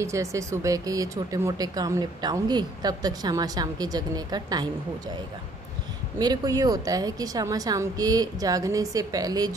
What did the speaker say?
जैसे सुबह के ये छोटे मोटे काम निपटाऊंगी तब तक श्यामा शाम के जगने का टाइम हो जाएगा। मेरे को ये होता है कि श्यामा शाम के जागने से पहले।